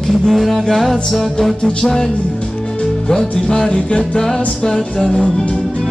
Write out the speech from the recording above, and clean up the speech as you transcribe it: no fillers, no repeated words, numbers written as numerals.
Di ragazza, quanti cieli, quanti mari che t'aspettano.